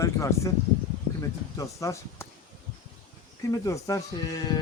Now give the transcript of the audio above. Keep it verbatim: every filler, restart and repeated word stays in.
Versin kıymetli dostlar. Kıymetli dostlar,